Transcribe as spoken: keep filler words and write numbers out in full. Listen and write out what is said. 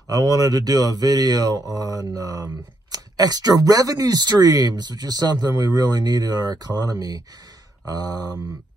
I wanted to do a video on um, extra revenue streams, which is something we really need in our economy. Um,